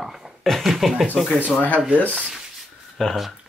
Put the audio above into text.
Nice. Okay, so I have this.